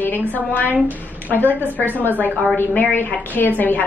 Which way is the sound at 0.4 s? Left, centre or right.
Left.